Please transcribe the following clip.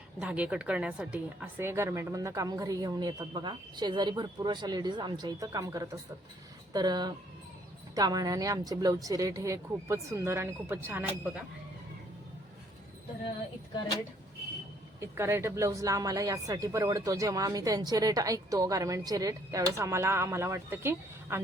धागे कट करण्यासाठी असे गारमेंटमधनं काम घरी घेऊन येतात बघा. शेजारी भरपूर अशा लेडीज आमच्या इथं काम करत असतात. तर त्या मानाने आमचे ब्लाऊजचे रेट हे खूपच सुंदर आणि खूपच छान आहेत बघा. तर इतका रेट ब्लाऊजला आम्हाला यासाठी परवडतो. जेव्हा आम्ही त्यांचे रेट ऐकतो, गारमेंटचे रेट, त्यावेळेस आम्हाला वाटतं की.